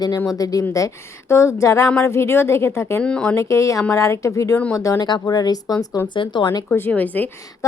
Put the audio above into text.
দিনের মধ্যে ডিম দেয়। তো যারা আমার ভিডিও দেখে থাকেন অনেকেই আমার আরেকটা ভিডিওর মধ্যে অনেক আপুরা রেসপন্স করছেন, তো অনেক খুশি হয়েছি। তো।